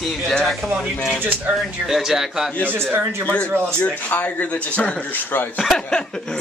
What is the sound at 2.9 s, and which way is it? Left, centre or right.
Speech, right.